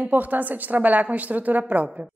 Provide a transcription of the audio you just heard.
A importância de trabalhar com estrutura própria.